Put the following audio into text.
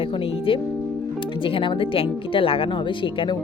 এখন এই যে যেখানে আমাদের ট্যাঙ্কিটা লাগানো হবে সেখানে।